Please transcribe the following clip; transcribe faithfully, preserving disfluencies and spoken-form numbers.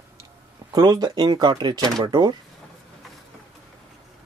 Close the ink cartridge chamber door.